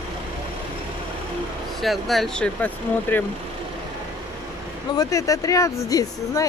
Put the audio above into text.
Сейчас дальше посмотрим. Ну вот этот ряд здесь, знаете,